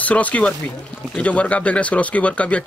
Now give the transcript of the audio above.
Swarovski work भी, ये जो वर्क आप देख रहे हैं स्वारोवस्की वर्क का भी।